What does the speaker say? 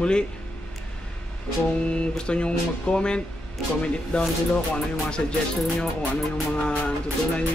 Muli, kung gusto nyo mag-comment, comment it down below kung ano yung mga suggestion nyo, kung ano yung mga natutunan nyo.